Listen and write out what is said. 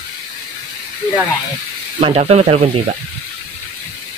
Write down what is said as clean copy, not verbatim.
Piro kae? Mandhape medal pundi, Pak?